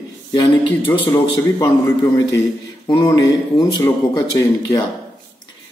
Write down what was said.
यानी कि जो श्लोक सभी पांडुलिपियों में थे उन्होंने उन श्लोकों का चयन किया।